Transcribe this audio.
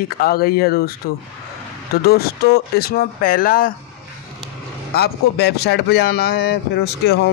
आ गई है दोस्तों। तो दोस्तों इसमें पहला आपको वेबसाइट पे जाना है, फिर उसके होम।